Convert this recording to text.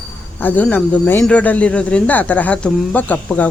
ಅದು ನಮ್ಮದು ಮೈನ್ ರೋಡಲ್ಲಿರೋದ್ರಿಂದ ಆ ತರಹ ತುಂಬ ಕಪ್ಪಗಾಗೋಗುತ್ತೆ.